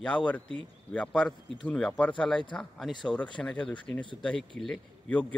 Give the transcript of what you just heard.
यावरती व्यापार, इथून व्यापार चालायचा आणि संरक्षणाच्या दृष्टीने सुद्धा हे किल्ले योग्य.